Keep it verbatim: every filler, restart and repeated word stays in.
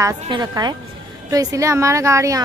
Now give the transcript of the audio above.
Last में रखा है, तो इसीलिए हमारा गाड़ी यहाँ।